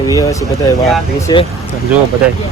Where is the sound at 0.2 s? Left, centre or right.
Centre.